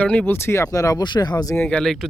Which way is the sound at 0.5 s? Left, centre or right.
Left.